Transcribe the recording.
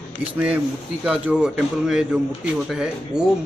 इसमें मूर्ति का जो टेम्पल में जो मूर्ति होता है वो।